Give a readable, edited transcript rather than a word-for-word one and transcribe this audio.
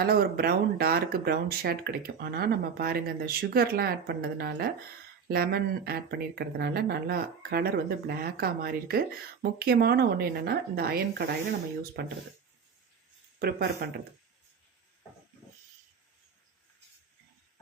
நல்லா ஒரு brown, dark brown shade கிடைக்கும். ஆனால் நம்ம பாருங்கள், இந்த சுகர்லாம் ஆட் பண்ணதுனால, லெமன் ஆட் பண்ணியிருக்கிறதுனால நல்லா கலர் வந்து பிளாக்காக மாறி இருக்குது. முக்கியமான ஒன்று என்னென்னா, இந்த அயன் கடாயில் நம்ம யூஸ் பண்ணுறது, ப்ரிப்பேர் பண்ணுறது.